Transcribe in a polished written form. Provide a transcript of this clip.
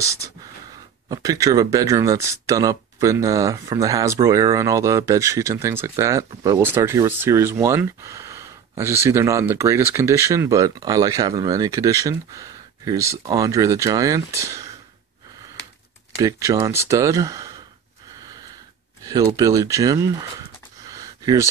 Just a picture of a bedroom that's done up in from the Hasbro era and all the bed sheets and things like that. But we'll start here with Series 1. As you see, they're not in the greatest condition, but I like having them in any condition. Here's Andre the Giant, Big John Studd, Hillbilly Jim. Here's